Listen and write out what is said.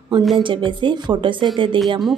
ఉందని చెప్పేసి ఫొటోస్ అయితే దిగాము.